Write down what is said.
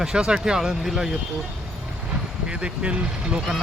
कशासाठी आळंदीला येतो हे देखील लोकांना.